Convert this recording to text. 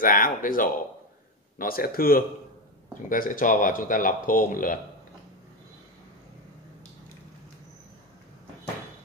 Giá của cái rổ nó sẽ thưa, chúng ta sẽ cho vào, chúng ta lọc thô một lượt.